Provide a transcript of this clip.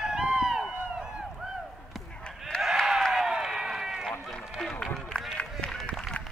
Walked in the final run.